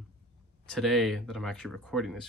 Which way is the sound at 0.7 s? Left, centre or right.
Centre.